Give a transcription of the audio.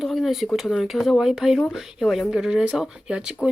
확인할 수 있고 전원을 켜서 와이파이로 얘와 연결을 해서 얘가 찍고.